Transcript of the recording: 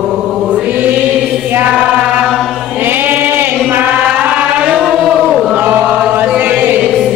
Em maio nós.